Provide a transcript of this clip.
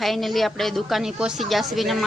Finally આપણે દુકાને પહોંચી ગયા.